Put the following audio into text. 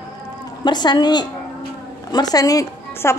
Mersani, mersani.